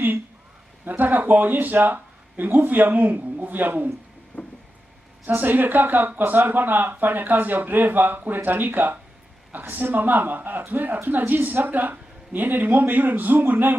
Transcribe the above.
Nataka kuwaonyesha nguvu ya Mungu, nguvu ya Mungu. Sasa yule kaka kwa sababu alikuwa anafanya kazi ya udereva kule Tanika, akasema mama, hatuna jinsi, labda niende nimwombe yule mzungu ninaye.